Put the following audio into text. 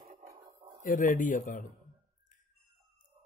اے ریڈی ءَ کاڑو۔